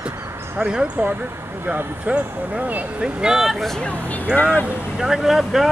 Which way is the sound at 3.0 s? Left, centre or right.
Centre.